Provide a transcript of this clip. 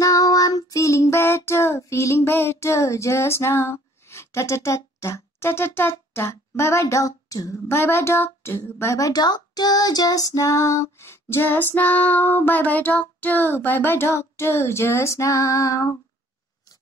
Now I'm feeling better, feeling better just now. Ta ta ta ta ta ta ta ta. Bye bye doctor, bye bye doctor, bye bye doctor, just now, just now. Bye bye doctor, bye bye doctor, just now.